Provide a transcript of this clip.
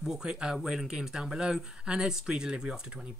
Wayland Games down below, and there's free delivery after £20.